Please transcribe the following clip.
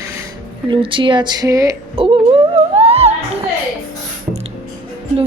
লুচি আছে। ও।